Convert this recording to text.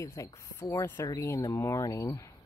It's like 4:30 in the morning.